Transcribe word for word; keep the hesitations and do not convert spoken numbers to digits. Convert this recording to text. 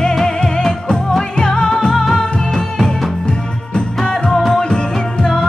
고향이 따로 있나.